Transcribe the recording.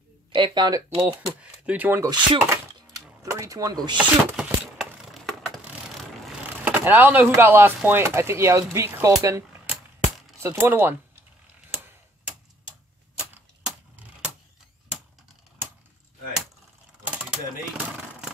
Okay, found it. Lol. 3, 2, 1, go shoot. 3, 2, 1, go shoot. And I don't know who got last point. I think, yeah, it was Beat Kukulkan. So it's 1-1. Hey, what you done eat?